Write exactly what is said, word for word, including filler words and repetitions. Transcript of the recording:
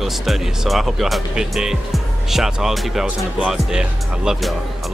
Go study. So I hope y'all have a good day. Shout out to all the people that was in the vlog there. I love y'all. I